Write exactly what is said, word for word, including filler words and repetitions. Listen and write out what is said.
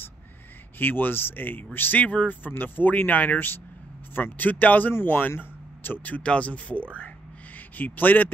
He was a receiver from the forty-niners from two thousand one to two thousand four. He played at